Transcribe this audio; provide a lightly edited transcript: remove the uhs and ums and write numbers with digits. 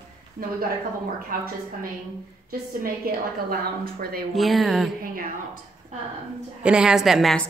And then we've got a couple more couches coming just to make it like a lounge where they want to hang out. And it has that mask.